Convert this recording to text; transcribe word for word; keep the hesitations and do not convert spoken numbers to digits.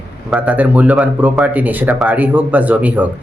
বা তাদের মূল্যবান প্রপার্টি নিয়ে, সেটা বাড়ি হোক বা জমি হোক।